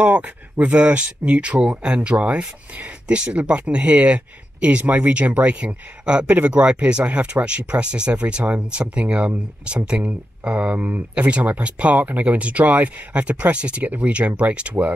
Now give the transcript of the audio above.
Park, reverse, neutral and drive. This little button here is my regen braking. A bit of a gripe is I have to actually press this every time every time I press park and I go into drive, I have to press this to get the regen brakes to work.